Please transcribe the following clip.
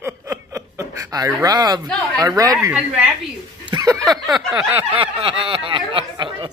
I rob. No, I rob you. I rob you.